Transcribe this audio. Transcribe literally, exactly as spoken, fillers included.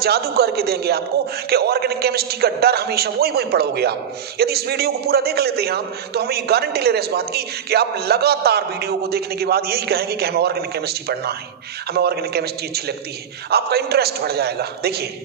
जादू करके देंगे आपको कि ऑर्गेनिक केमिस्ट्री का डर हमेशा वही वही पढ़ोगे आप। यदि इस वीडियो को पूरा देख लेते हैं आप तो हम ये गारंटी ले रहे हैं इस बात की कि आप लगातार वीडियो को देखने के बाद यही कहेंगे कि हमें ऑर्गेनिक केमिस्ट्री पढ़ना है, हमें ऑर्गेनिक केमिस्ट्री अच्छी लगती है, आपका इंटरेस्ट बढ़ जाएगा। देखिए।